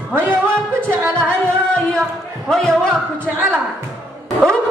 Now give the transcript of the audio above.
Hooyo waan ku jecelahay, hooyo, hooyo waan ku jecelahay.